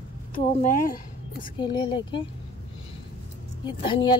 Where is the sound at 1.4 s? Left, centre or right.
Centre.